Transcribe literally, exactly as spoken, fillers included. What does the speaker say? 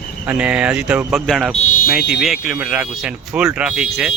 અને હજી તો બગદાણા અહીંથી બે કિલોમીટર આગું છે અને ફૂલ ટ્રાફિક છે.